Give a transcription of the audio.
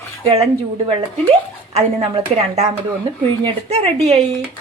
ഇളം ചൂട് വെള്ളത്തിൽ അതിന് നമ്മൾക്ക് രണ്ടാമത് ഒന്ന് പിഴിഞ്ഞെടുത്ത് റെഡിയായി.